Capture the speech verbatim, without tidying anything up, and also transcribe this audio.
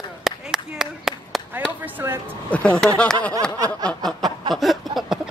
Thank you. I overslept.